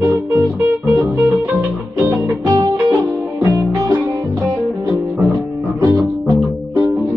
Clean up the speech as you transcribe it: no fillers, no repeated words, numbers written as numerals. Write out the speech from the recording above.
(no speech)